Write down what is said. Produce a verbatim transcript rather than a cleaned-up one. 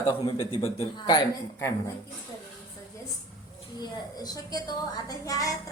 आता होमिओपॅथीबद्दल काय काय म्हणाल? नक्कीच करेल सजेस्ट की अ, शक्यतो आता ह्या.